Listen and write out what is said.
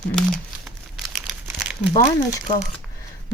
баночках.